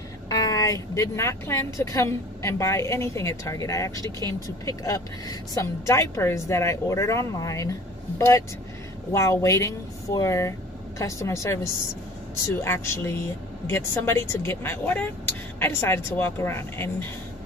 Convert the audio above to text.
I did not plan to come and buy anything at Target. I actually came to pick up some diapers that I ordered online, but while waiting for customer service to actually get somebody to get my order, I decided to walk around, and